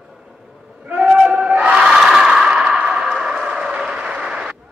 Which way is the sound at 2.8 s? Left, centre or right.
Right.